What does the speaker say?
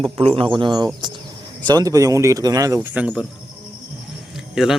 புழு. நான் கொஞ்சம் செவந்தி பதியம் ஊண்டிக்கிட்டு இருக்கிறதுனால இதை விட்டுட்டாங்க பாருங்க. இதெல்லாம்.